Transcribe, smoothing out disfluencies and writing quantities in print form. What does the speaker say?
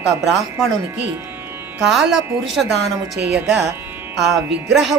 ఒక బ్రాహ్మణునికి కాలపురుష దానము చేయగా ఆ విగ్రహ.